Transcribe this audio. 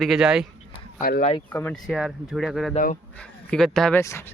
দিকে যাই। আর like comment share ঝুড়ে করে দাও। কী করতে হবে?